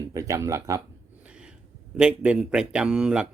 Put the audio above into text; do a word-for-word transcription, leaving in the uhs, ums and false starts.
ประจำหลักครับ เลขเด่นประจำหลัก